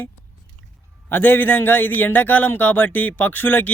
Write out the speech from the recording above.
అదేవిధంగా ఇది ఎండాకాలం కాబట్టి పక్షులకి.